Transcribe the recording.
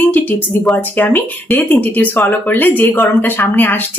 তিনটি টিপস দিব আজকে আমি। যে তিনটি টিপস ফলো করলে যে গরমটা সামনে আসছে।